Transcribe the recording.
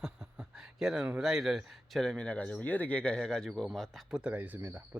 계란 후라이를처럼 이래 가지고 여러 개가 해가지고 막 딱 붙어가 있습니다.